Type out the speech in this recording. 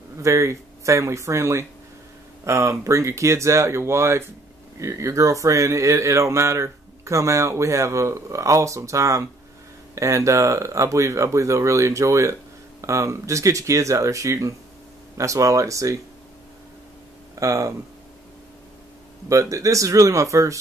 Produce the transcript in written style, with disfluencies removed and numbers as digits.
Very family friendly. Bring your kids out, your wife, your girlfriend. It don't matter. Come out. We have an awesome time, and I believe they'll really enjoy it. Just get your kids out there shooting. That's what I like to see. But this is really my first.